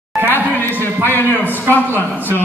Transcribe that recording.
Catherine is a pioneer of Scotland, so.